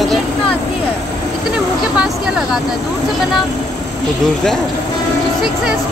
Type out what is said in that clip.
Plate में आती है, इतने मुंह के पास क्या लगाता है, दूर से बना। तो दूर से। तो 6S।